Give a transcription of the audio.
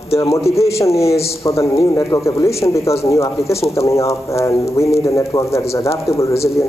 The motivation is for the new network evolution because new application coming up and we need a network that is adaptable, resilient.